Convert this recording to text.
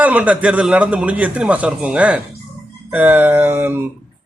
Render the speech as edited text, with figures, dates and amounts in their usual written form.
நாடாளுமன்ற தேர்தல் நடந்து முடிஞ்சு எத்தனை மாசம் இருக்குங்க?